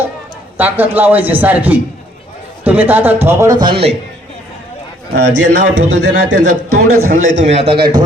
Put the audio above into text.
ताकद लावायची सारखी. तुम्ही तर आता थोबाडच आणलंय. जे नाव ठेवतो ते ना त्यांचं तोंडच हाणलंय तुम्ही आता काय.